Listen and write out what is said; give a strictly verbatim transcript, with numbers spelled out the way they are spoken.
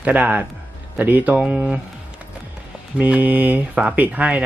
กระดาษแต่ดีตรง มีฝาปิดให้